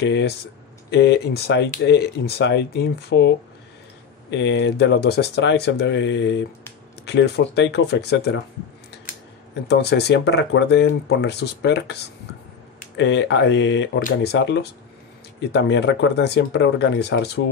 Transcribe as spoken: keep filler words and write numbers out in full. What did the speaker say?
Que es eh, Inside, eh, Inside Info, eh, de los dos strikes, el de Clear for Takeoff, etcétera. Entonces siempre recuerden poner sus perks, eh, eh, organizarlos y también recuerden siempre organizar su.